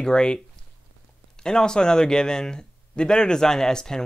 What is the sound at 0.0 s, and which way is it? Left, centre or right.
Speech, left.